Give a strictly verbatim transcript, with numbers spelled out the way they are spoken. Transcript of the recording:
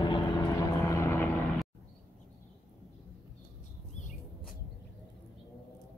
(no speech)